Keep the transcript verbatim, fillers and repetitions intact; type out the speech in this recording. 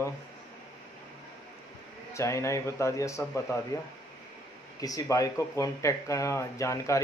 China ही बता दिया, सब बता दिया। किसी भाई को कांटेक्ट का जानकारी।